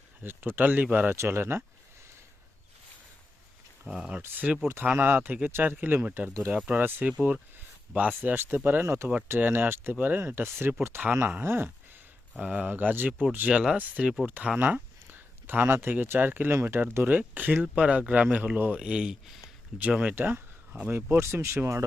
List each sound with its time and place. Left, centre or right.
0.2 s speech: right
1.1 s speech: right
3.8 s speech: centre
4.1 s speech: centre
12.4 s speech: centre
20.1 s speech: right